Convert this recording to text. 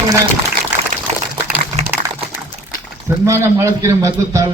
ಸನ್ಮಾನ ಮಾಡೋದಕ್ಕಿಂತ ಮೊದಲು ತಾವು.